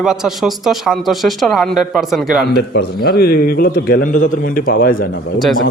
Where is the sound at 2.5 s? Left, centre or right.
Left.